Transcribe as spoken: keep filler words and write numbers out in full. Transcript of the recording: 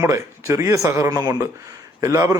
നമ്മുടെ ചെറിയ സഹകരണം കൊണ്ട് എല്ലാവരും.